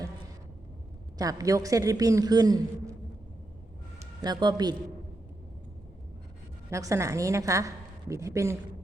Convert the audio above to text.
จับยกเส้นริบบิ้นขึ้น แล้วก็บิด ลักษณะนี้นะคะ บิดให้เป็น